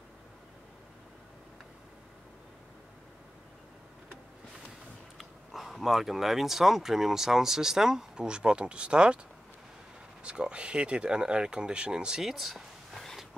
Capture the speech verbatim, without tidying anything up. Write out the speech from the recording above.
Mark and Levinson premium sound system, push button to start. It's got heated and air conditioning seats.